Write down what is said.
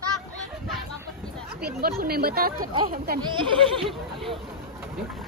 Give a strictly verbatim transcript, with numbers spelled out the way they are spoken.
Speedboat pun member takut. Eh, bukan.